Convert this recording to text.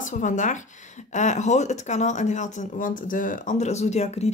Voor vandaag. Houd het kanaal in de gaten, want de andere zodiac.